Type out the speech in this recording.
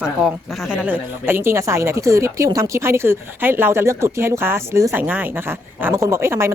ฝั่งกองนะคะแค่นั้นเลยแต่จริงๆอะใส่เนี่ยที่คือที่ผมทำคลิปให้นี่คือให้เราจะเลือกจุดที่ให้ลูกค้ารื้อใส่ง่ายนะคะบางคนบอกเอ๊ะทำไม